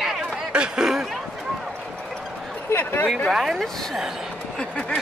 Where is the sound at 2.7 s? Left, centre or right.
Left.